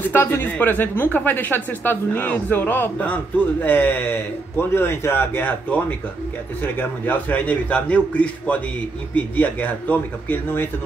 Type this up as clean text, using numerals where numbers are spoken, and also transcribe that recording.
Os Estados Unidos, por exemplo, nunca vai deixar de ser Estados Unidos, Europa. Não, quando eu entrar a guerra atômica, que é a Terceira Guerra Mundial, será inevitável. Nem o Cristo pode impedir a guerra atômica, porque ele não entra no